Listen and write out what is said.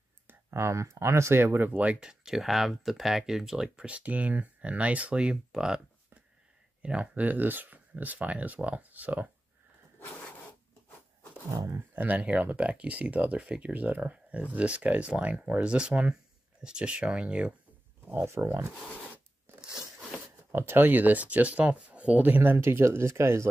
Honestly, I would have liked to have the package like pristine and nicely, but you know, this is fine as well. So, and then here on the back, you see the other figures that are this guy's line, whereas this one is just showing you All for One. I'll tell you this just off holding them to each other. This guy is